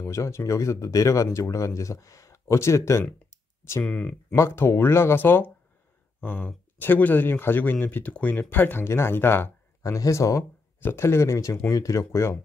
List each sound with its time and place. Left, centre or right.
0.0 s speech: left
3.3 s clicking: left
3.8 s speech: centre
4.4 s speech: left
9.8 s speech: left
10.8 s speech: left